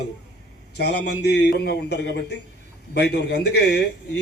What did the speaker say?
చాలా మంది దూరంగా ఉంటారు కాబట్టి బయట వరకు. అందుకే ఈ